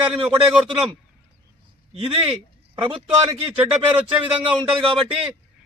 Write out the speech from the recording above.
గారిని మేము ఒకటే కోరుతున్నాం, ఇది ప్రభుత్వానికి చెడ్డ పేరు వచ్చే విధంగా ఉంటది కాబట్టి.